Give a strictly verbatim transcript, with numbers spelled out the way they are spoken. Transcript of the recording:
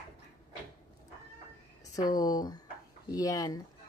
So, yan.